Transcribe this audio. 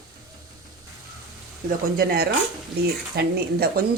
இதை கொஞ்ச நேரம் இப்படி தண்ணி இந்த கொஞ்சம்.